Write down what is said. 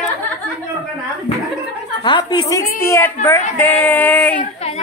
Senior ka na? Happy 60th birthday!